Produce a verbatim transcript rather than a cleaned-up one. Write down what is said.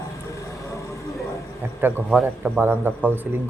একটা ঘর, একটা বারান্দা, ফল সিলিং।